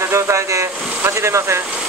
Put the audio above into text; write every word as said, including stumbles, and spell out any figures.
状態で走れません。